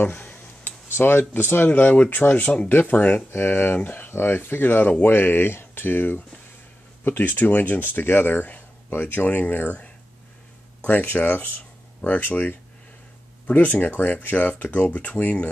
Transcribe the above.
So I decided I would try something different, and I figured out a way to put these two engines together by joining their crankshafts. We're actually producing a crankshaft to go between.